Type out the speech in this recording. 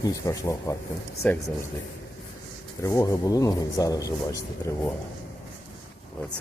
Ніч пройшла в Харкові. Все як завжди. Тривоги були, ну зараз вже бачите, тривога. Але це